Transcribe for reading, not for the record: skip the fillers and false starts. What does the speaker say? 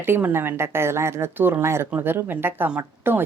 Cutting பண்ண வெண்டைக்காய் இதெல்லாம் இருந்தால் தூரெல்லாம் இருக்கணும். வெறும் வெண்டைக்காய் மட்டும்.